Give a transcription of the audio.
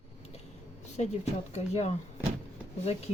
Все, дівчатка, я закінчила.